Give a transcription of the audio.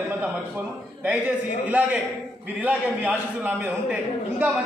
జన్మంతా మర్చిపోను. దయచేసి మీరు ఇలాగే మీ ఆశీస్సులు నా మీద ఉంటే ఇంకా మంచి.